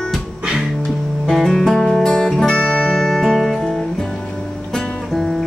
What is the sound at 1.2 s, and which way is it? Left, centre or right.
Music, centre.